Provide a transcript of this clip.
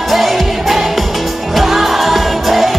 Baby, cry, baby.